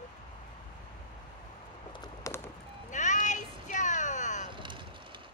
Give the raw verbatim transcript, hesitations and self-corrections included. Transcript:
Nice job.